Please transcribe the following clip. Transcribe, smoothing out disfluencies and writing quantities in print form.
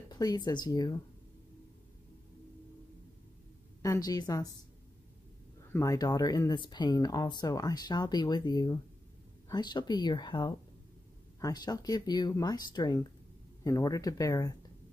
Pleases you. And Jesus, my daughter, in this pain also I shall be with you. I shall be your help. I shall give you my strength in order to bear it.